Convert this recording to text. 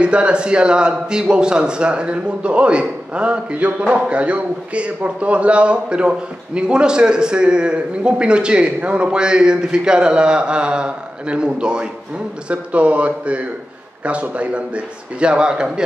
Militar así a la antigua usanza en el mundo hoy, ¿ah? Que yo conozca. Yo busqué por todos lados, pero ningún Pinochet, ¿no? Uno puede identificar en el mundo hoy, excepto este caso tailandés, que ya va a cambiar.